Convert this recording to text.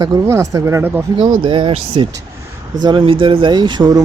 করবো, নাস্তা করে একটা কফি খাবো, that's it. তো চলেন ভিতরে যাই, শোরুম।